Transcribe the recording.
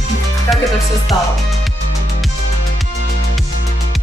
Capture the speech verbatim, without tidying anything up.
Как это все стало?